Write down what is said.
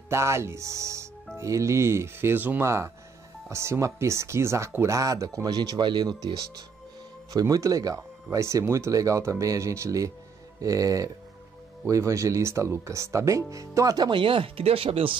Detalhes. Ele fez uma pesquisa acurada, como a gente vai ler no texto. Foi muito legal. Vai ser muito legal também a gente ler o evangelista Lucas, tá bem? Então até amanhã, que Deus te abençoe.